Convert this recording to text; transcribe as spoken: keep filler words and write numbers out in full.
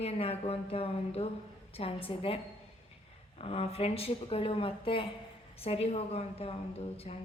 ಆಗುವಂಥ ಒಂದು ಚಾನ್ಸ್ ಇದೆ. ಫ್ರೆಂಡ್ಶಿಪ್ಗಳು ಮತ್ತೆ ಸರಿ ಹೋಗುವಂಥ ಒಂದು ಚಾನ್ಸ್.